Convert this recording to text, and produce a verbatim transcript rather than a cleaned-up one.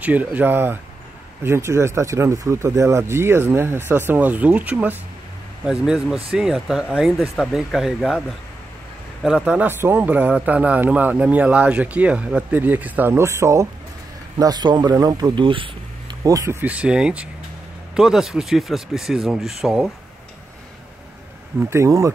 Tira, já, a gente já está tirando fruta dela há dias, né? Essas são as últimas, mas mesmo assim ela tá, ainda está bem carregada. Ela está na sombra, ela está na, numa, na minha laje aqui, ó. Ela teria que estar no sol. Na sombra não produz o suficiente. Todas as frutíferas precisam de sol. Não tem uma